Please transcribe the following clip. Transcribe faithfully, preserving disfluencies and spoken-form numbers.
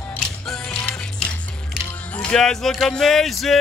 You guys look amazing.